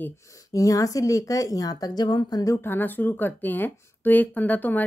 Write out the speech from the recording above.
यहाँ से लेकर यहाँ तक जब हम फंदे उठाना शुरू करते हैं तो एक फंदा तो हमारे।